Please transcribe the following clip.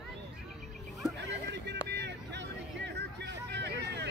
Everybody get a man. Kelly can't hurt you out back there.